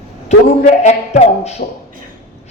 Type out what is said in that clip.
তরুণরা একটা অংশ।